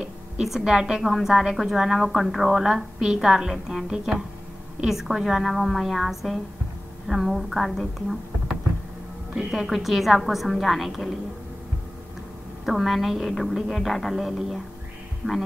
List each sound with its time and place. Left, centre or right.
0.0 s a woman's voice: centre
9.3 s a woman's voice: centre
12.6 s a woman's voice: centre
15.2 s speech: right